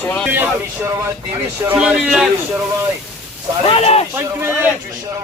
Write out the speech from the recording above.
2200 रुपये, 2300 रुपये, 2400 रुपये, 2450 रुपये, 2500.